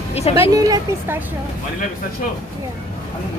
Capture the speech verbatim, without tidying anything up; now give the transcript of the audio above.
Isa Vanilla pistachio. Vanilla pistachio. Yeah.